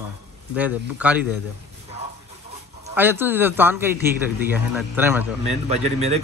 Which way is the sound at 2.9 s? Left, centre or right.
Centre.